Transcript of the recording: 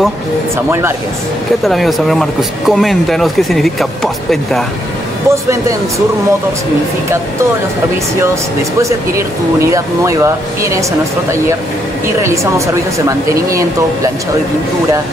Samuel Márquez. ¿Qué tal, amigo Samuel Márquez? Coméntanos qué significa postventa. Postventa en Surmotor significa todos los servicios. Después de adquirir tu unidad nueva, vienes a nuestro taller y realizamos servicios de mantenimiento, planchado y pintura.